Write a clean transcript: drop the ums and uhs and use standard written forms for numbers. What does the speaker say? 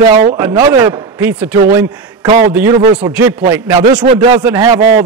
Sell another piece of tooling called the Universal Jig Plate. Now this one doesn't have all